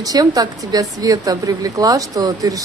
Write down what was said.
Чем так тебя Света привлекла, что ты решила